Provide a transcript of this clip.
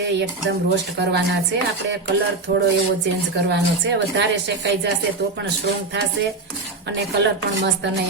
એકદમ રોસ્ટ કરવાના છે. આપણે કલર થોડો એવો ચેન્જ કરવાનો છે. વધારે શેકાઈ જશે તો પણ સ્ટ્રોંગ થશે અને કલર પણ મસ્ત નહીં.